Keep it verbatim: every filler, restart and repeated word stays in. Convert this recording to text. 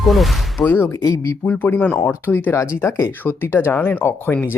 কোনো প্রযোজক এই বিপুল পরিমাণ অর্থ দিতে রাজি তাকে? সত্যিটা জানালেন অক্ষয় নিজে।